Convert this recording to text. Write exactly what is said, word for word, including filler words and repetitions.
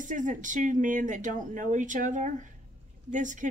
This isn't two men that don't know each other. This could